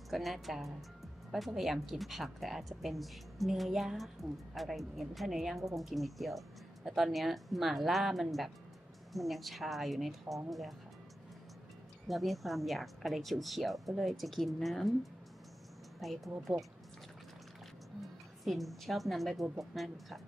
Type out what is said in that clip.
ก็น่าจะ ก็จะพยายามกินผักแต่อาจจะเป็นเนื้อย่างอะไรอย่างเงี้ยถ้าเนื้อย่างก็คงกินนิดเดียว แต่ตอนเนี้ยหม่าล่ามันแบบ มันยังชาอยู่ในท้องเลยอะค่ะ แล้วมีความอยากอะไรเขียวๆ ก็เลยจะกินน้ำ ใบบัวบก ฟินชอบน้ำใบบัวบกมากเลยค่ะ